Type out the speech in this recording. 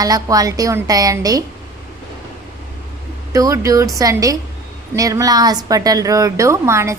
చాలా క్వాలిటీ ఉంటాయండి. 2 డ్యూడ్స్ అండి. Nirmala hospital road, Manasa.